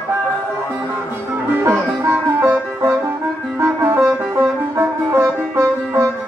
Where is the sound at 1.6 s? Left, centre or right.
Right.